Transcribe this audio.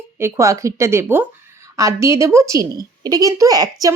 এই খোয়া ক্ষীরটা দেবো আর দিয়ে দেবো চিনি। এটা কিন্তু 1 চামচ।